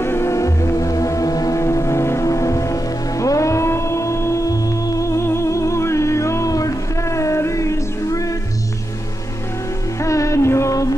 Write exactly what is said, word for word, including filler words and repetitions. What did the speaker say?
Oh, your daddy's rich and your